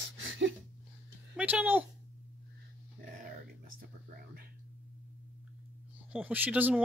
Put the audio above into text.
My tunnel! Yeah, I already messed up her ground. Oh, she doesn't